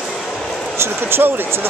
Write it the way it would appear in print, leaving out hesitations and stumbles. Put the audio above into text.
Should have controlled it to the